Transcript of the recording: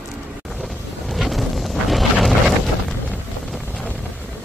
(no speech)